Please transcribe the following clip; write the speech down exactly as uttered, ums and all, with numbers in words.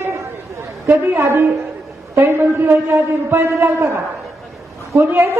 कधी आधी ताई मंत्री व्हायच्या आधी रुपये तरी आलता का? कोणी यायचं?